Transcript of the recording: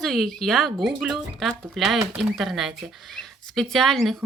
Їх я гуглю та купляю в інтернеті. Спеціальних.